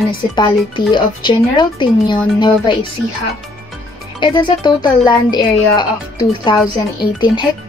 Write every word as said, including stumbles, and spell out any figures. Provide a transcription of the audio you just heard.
Municipality of General Tinio, Nueva Ecija. It has a total land area of two thousand eighteen hectares.